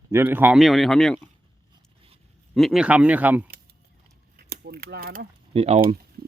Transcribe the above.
เดี๋ยวห่อเมี่ยงนี่ห่อเมี่ยง มีคำมีคำ ปนปลาเนาะ นี่เอา